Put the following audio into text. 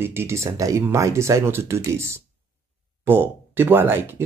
He did this and that. He might decide not to do this. But people are like, you